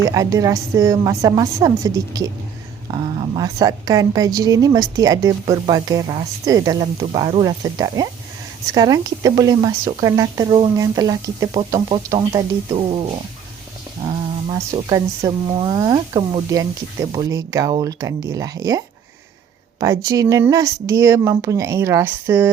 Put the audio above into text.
Ada rasa masam-masam sedikit. Masakan pajeri ni mesti ada berbagai rasa dalam tu, barulah sedap ya. Sekarang kita boleh masukkanlah terung yang telah kita potong-potong tadi tu. Masukkan semua, kemudian kita boleh gaulkan dia lah ya. Pajeri nenas dia mempunyai rasa